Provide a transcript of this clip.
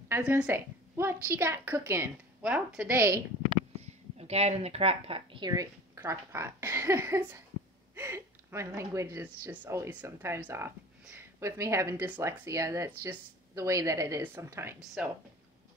I was going to say, what you got cooking? Well, today I've got in the crock pot here, crock pot. My language is just always sometimes off. With me having dyslexia, that's just the way that it is sometimes. So